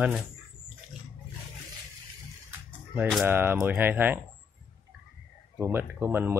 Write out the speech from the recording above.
Đây là 12 tháng. Vườn mít của mình.